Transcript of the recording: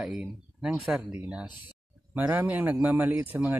Ng sardinas. Marami ang nagmamaliit sa mga